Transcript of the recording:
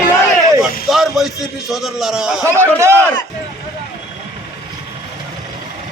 ఖబర్దార్ వైసీపీ సోదరులారా.